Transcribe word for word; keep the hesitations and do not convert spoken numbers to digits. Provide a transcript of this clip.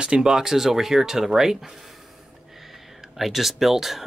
Nesting boxes over here to the right. I just built